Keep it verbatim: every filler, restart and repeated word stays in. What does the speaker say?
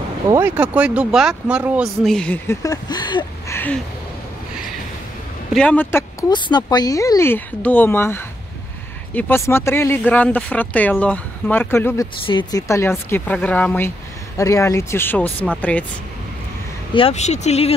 Ой, какой дубак морозный. Прямо так вкусно поели дома и посмотрели Гранде Фрателло. Марко любит все эти итальянские программы, реалити-шоу смотреть. Я вообще телевизор.